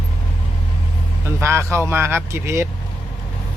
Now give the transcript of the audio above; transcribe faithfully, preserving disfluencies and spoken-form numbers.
มันพาเข้ามาครับ จี พี เอส.